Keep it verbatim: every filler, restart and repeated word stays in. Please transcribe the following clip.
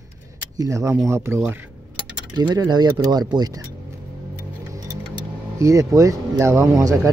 Y las vamos a probar. Primero las voy a probar puesta y después las vamos a sacar.